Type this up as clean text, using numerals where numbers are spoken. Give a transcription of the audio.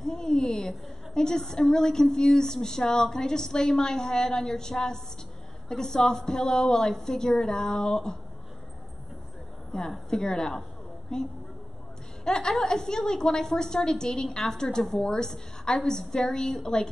Hey, I'm really confused, Michelle. Can I just lay my head on your chest like a soft pillow while I figure it out? Yeah, figure it out, right? And I feel like when I first started dating after divorce, I was very